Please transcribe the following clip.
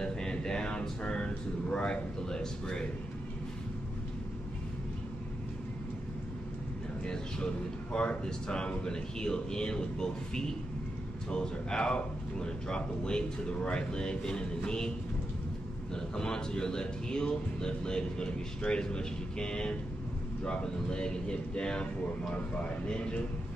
Left hand down, turn to the right with the leg spread. Now hands are shoulder width apart. This time we're going to heel in with both feet. Toes are out. You're going to drop the weight to the right leg, bending the knee. You're going to come onto your left heel. Left leg is going to be straight as much as you can. Dropping the leg and hip down for a modified ninja.